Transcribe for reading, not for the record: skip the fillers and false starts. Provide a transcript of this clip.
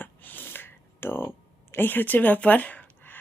তো এই হচ্ছে ব্যাপার।